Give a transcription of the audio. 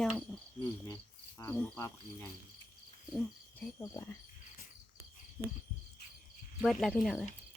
น้อง นี่แม่ปลาหัวปลาปักใหญ่ ใช่ปลา เบิดแล้วพี่น้องเอ้ย